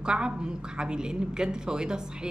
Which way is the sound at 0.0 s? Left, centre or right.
Right.